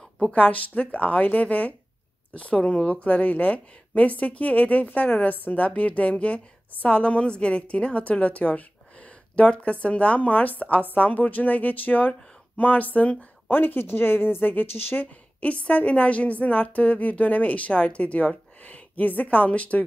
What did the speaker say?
Bu karşıtlık aile ve sorumlulukları ile mesleki hedefler arasında bir denge sağlamanız gerektiğini hatırlatıyor. 4 Kasım'da Mars Aslan Burcu'na geçiyor. Mars'ın 12. evinize geçişi içsel enerjinizin arttığı bir döneme işaret ediyor. Gizli kalmış duygular